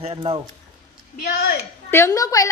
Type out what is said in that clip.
Thấy ăn lâu. Bia ơi. Tiếng nữa quay.